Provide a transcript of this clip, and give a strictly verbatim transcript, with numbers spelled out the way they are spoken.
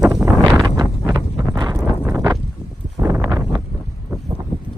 (no speech)